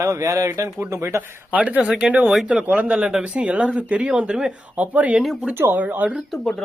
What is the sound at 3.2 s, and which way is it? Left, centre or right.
Speech, right.